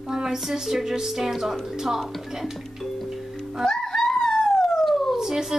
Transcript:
While my sister just stands on the top, okay? See if this